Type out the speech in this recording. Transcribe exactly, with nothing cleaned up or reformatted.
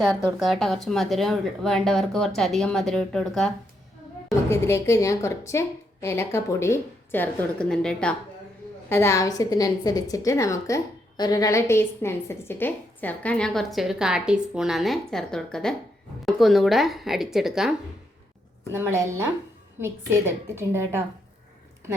ചേർത്ത് കൊടുക്കുക കേട്ടോ. കുറച്ച് മധുരം വേണ്ടവർക്ക് കുറച്ചധികം മധുരം ഇട്ട് കൊടുക്കുക. നമുക്കിതിലേക്ക് ഞാൻ കുറച്ച് ഏലക്കപ്പൊടി ചേർത്ത് കൊടുക്കുന്നുണ്ട് കേട്ടോ. അത് ആവശ്യത്തിനനുസരിച്ചിട്ട് നമുക്ക് ഓരോരാളെ ടേസ്റ്റിനനുസരിച്ചിട്ട് ചേർക്കാം. ഞാൻ കുറച്ച് ഒരു കാ ടീസ്പൂണാണ് ചേർത്ത് കൊടുക്കുന്നത്. നമുക്കൊന്നുകൂടെ അടിച്ചെടുക്കാം. നമ്മളെല്ലാം മിക്സ് ചെയ്തെടുത്തിട്ടുണ്ട് കേട്ടോ.